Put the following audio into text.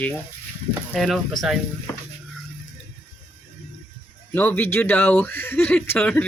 Ayan o, basahin mo. No video daw. Return.